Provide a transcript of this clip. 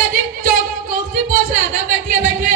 जी कुर्सी पोछ रहा था, बैठिए बैठिए।